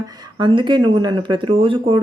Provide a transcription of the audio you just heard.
అందుకే నువ్వు నన్ను ప్రతిరోజు.